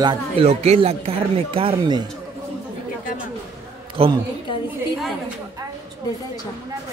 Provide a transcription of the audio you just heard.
Lo que es la carne, carne. ¿Cómo? Deshecha.